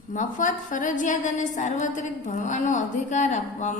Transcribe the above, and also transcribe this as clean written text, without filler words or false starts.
મફત, ફરજિયાત અને સાર્વત્રિક ભણવાનો અધિકાર આપવામાં.